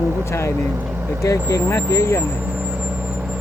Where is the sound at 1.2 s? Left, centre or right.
Left.